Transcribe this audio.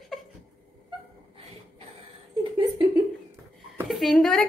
സിന്ദൂര.